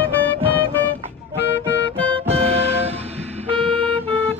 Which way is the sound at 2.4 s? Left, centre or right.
Right.